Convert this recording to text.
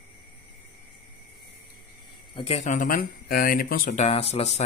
Oke teman-teman, ini pun sudah selesai.